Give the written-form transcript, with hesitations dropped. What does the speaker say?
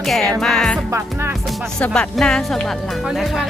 แก่มา สะบัดหน้าสะบัด สะบัดหน้าสะบัดหลัง เขาเรียกว่า นะคะ